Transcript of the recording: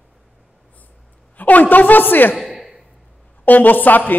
Ou então você, Homo sapiens.